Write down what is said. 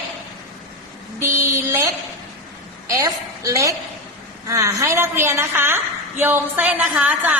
D เล็ก F เล็ก ให้นักเรียนนะคะ โยงเส้นนะคะจาก